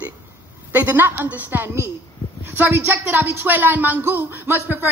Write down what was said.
They did not understand me. So I rejected habichuela and mangu, much preferring.